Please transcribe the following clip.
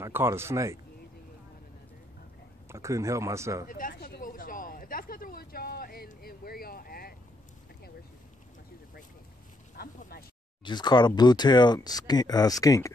I caught a snake. I couldn't help myself. If that's comfortable with you all, if that's comfortable with you all and where you all at, I can't wear shoes. My shoes are bright pink. I'm put my Just caught a blue-tailed skink.